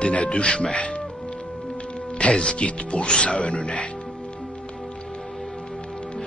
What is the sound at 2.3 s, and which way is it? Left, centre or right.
Speech, left.